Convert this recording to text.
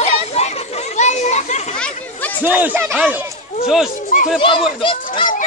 جوج، هيا جوج، شكون يبقى بوحدو؟